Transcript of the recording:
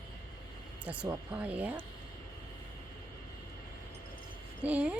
จะสวบพ่ออีกแล้ว นี่